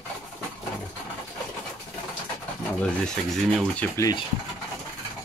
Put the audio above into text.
Надо здесь к зиме утеплить.